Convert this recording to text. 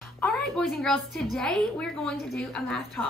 All right, boys and girls, today we're going to do a math talk.